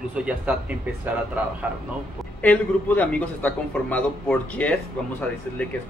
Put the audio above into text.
Incluso ya hasta empezar a trabajar, ¿no? El grupo de amigos está conformado por Jess, vamos a decirle que es